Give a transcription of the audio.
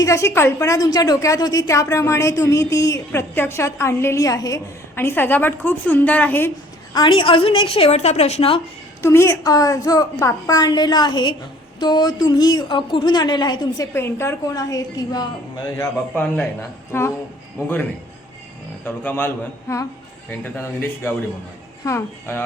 जशी कल्पना तुमच्या डोक्यात होती त्याप्रमाणे तुम्ही ती प्रत्यक्षात आणलेली आहे आणि सजावट खूप सुंदर आहे. आणि अजून एक शेवटचा प्रश्न, तुम्ही जो बाप्पा आणलेला आहे तो तुम्ही कुठून आणलेला आहे? तुमचे पेंटर कोण आहेत किंवा? मला ह्या बाप्पा आणला आहे ना तो मोगरणे, तालुका मालवण. पेंटरचा नाव निलेश गावडे म्हणून आहे.